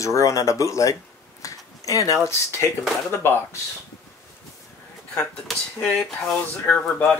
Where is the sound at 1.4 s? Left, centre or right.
Left.